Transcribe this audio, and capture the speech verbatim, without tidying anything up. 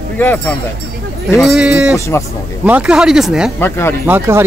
がさんだい。えー、運行しますので。幕張ですね。幕張。幕張。